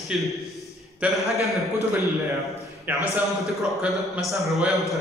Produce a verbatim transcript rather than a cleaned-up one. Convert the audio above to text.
مشكلة. تاني حاجة ان الكتب اللي يعني مثلا ممكن تقرا كده مثلا رواية.